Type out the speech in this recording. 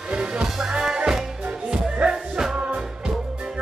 And your body intention.